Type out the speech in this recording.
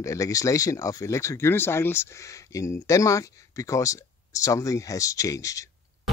Legislation of electric unicycles in Denmark, because something has changed.